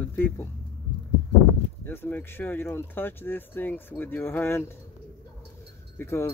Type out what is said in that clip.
People, just make sure you don't touch these things with your hand, because